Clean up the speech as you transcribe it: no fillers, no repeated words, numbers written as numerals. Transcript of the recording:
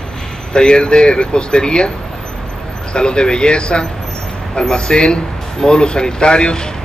Taller de repostería, salón de belleza, almacén, módulos sanitarios.